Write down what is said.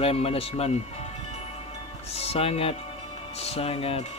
Management sangat sangat.